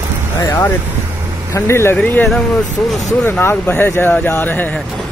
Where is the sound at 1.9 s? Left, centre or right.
Left.